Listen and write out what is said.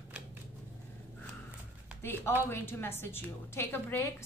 They are going to message you. Take a break.